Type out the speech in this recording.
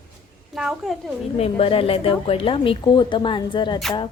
नाव काय ठेवलं? मेंबर आलाय देवगडला. मिकू होतं मांजर, आता.